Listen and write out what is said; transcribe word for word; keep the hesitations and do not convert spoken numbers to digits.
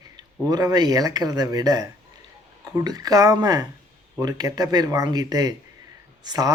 உறவை இழக்கிறத விட கொடுக்காம ஒரு கெட்ட பேர் வாங்கிட்டு சா.